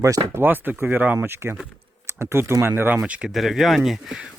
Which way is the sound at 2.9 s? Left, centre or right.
Right.